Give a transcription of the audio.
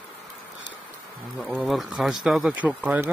Oralar karşı tarafta çok kaygan.